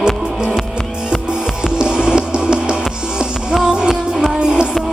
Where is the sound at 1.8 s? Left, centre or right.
Right.